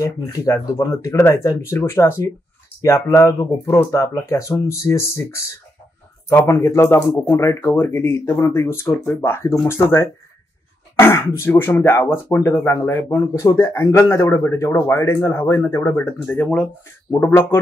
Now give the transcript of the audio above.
ठीक आहे, दुपारनंतर तिकडे जायचं आहे. आणि दुसरी गोष्ट अशी की आपला जो गोप्रो होता, आपला कॅसोन CS6, तो आपण घेतला होता, आपण कोकण राईड कव्हर केली, इथं पण आता यूज करतोय. बाकी तो मस्तच आहे. दुसरी गोष्ट म्हणजे आवाज पण त्याचा चांगला आहे, पण कसं होतं, अँगल ना तेवढा भेटत, जेवढा वाईड अँगल हवा आहे ना तेवढा भेटत नाही. त्याच्यामुळं मोटो ब्लॉग.